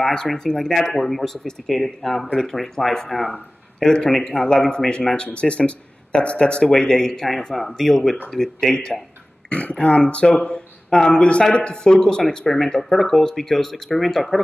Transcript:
Or anything like that, or more sophisticated electronic lab information management systems. That's the way they kind of deal with data. So we decided to focus on experimental protocols because experimental protocols